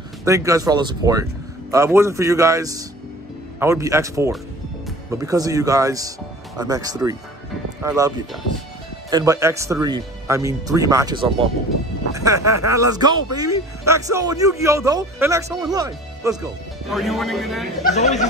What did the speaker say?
Thank you guys for all the support. If it wasn't for you guys, I would be X4. But because of you guys, I'm X3. I love you guys. And by X3, I mean 3 matches on Bumble. Let's go, baby. XO and Yu-Gi-Oh, though, and XO in life. Let's go. Are you winning today?